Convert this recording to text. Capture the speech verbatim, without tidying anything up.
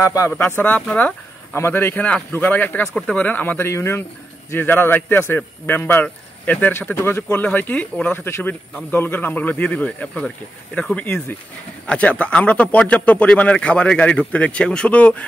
তাছাড়া আপনারা আমাদের এখানে ঢোকার আগে একটা কাজ করতে পারেন, আমাদের ইউনিয়ন যে যারা দায়িত্বে আছে মেম্বার, এদের সাথে যোগাযোগ করলে হয় কি ওনার সাথে সবই দলগুলোর নাম্বারগুলো দিয়ে দিবে আপনাদেরকে, এটা খুব ইজি। আচ্ছা, তো আমরা তো পর্যাপ্ত পরিমাণের খাবারের গাড়ি ঢুকতে দেখছি, এখন শুধু